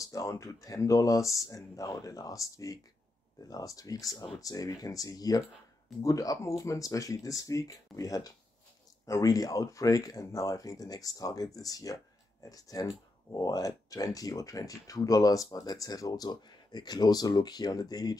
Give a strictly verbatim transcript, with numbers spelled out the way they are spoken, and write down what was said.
Down to ten dollars, and now the last week, the last weeks, I would say we can see here good up movement, especially this week. We had a really outbreak, and now I think the next target is here at ten or at twenty or twenty-two dollars. But let's have also a closer look here on the daily.